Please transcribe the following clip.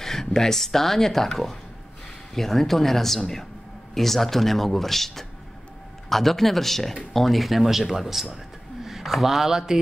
Da je stanje takvo, jer oni to ne razumiju i zato ne mogu vršiti. A dok ne vrše, on ih ne može blagosloviti. Hvala ti.